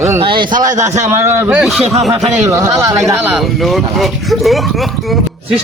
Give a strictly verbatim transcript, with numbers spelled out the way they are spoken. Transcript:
এই শালাই আছে আমার বিশ্বে ফাফা ফেলে গেল। দালাল দালাল।